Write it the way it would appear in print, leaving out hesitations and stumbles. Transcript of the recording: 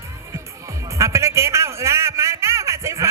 เอาไปเลยเก๋เฮามาแล้วค่ะ สีฟ้า